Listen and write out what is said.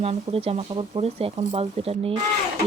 স্নান করে জামা কাপড় পরে সে এখন বালতিটা নিয়ে।